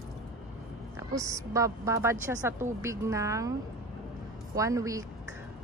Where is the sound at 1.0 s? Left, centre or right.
Centre.